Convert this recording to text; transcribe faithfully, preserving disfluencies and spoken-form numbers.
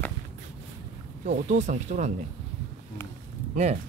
今日お父さん来とらんね。ね。